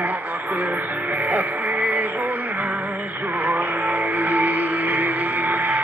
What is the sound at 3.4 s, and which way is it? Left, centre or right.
Music, right.